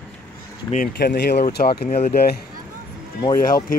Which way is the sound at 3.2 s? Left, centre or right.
Left.